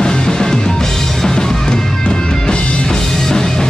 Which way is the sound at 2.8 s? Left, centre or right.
Centre.